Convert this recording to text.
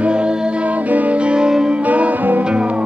In my heart.